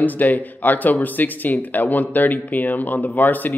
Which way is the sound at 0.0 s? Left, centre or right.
Left.